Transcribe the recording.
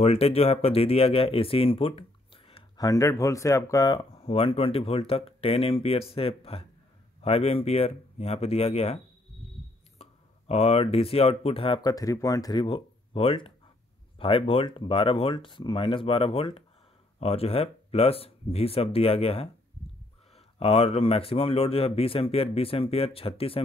Voltage जो है आपका दे दिया गया है AC input 100 volt से आपका 120 वोल्ट तक, 10 एम्पियर से 5 एम्पियर यहाँ पे दिया गया है। और डीसी आउटपुट है आपका 3.3 volt, 5 volt, 12 volt, -12 volt और जो है प्लस भी सब दिया गया है। और मैक्सिमम लोड जो है 20 ampere, 20 ampere, 36।